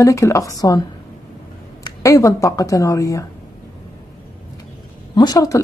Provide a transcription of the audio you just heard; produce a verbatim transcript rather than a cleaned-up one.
ملك الأغصان أيضا طاقة نارية، مو شرط.